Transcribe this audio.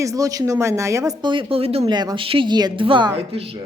Злочину майна. Я вас повідомляю вам, що є два. Викликайте ЖЕК.